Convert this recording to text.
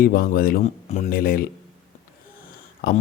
வாங்குவதிலும் முன்னிலையில்.